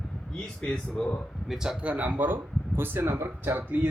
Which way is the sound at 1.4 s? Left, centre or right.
Centre.